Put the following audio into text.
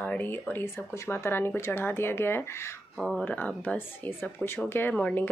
साड़ी और ये सब कुछ माता रानी को चढ़ा दिया गया है। और अब बस ये सब कुछ हो गया है। मॉर्निंग।